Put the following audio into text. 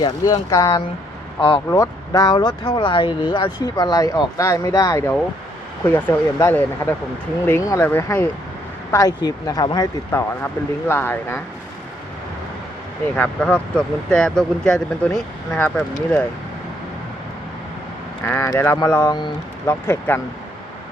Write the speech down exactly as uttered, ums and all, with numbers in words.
ยดเรื่องการออกรถดาวน์รถเท่าไหร่หรืออาชีพอะไรออกได้ไม่ได้ เดี๋ยวคุยกับเซลล์เอ็มได้เลยนะครับเดี๋ยวผมทิ้งลิงก์อะไรไว้ให้ ใต้คลิปนะครับให้ติดต่อนะครับเป็นลิงก์ไลน์นะ นี่ครับแล้วก็จบกุญแจตัวกุญแจจะเป็นตัวนี้นะครับ แบบนี้เลย อ่า เดี๋ยวเรามาลองล็อกเทคกัน